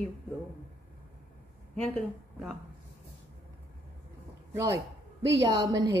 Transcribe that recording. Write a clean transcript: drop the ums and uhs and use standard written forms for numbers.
Được. Nghe cưng đó. Rồi bây giờ mình hiểu.